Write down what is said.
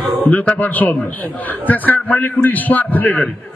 ल तपाईँहरू सोध्नुहोस्। त्यसकारण मैले कुनै स्वार्थले गरी।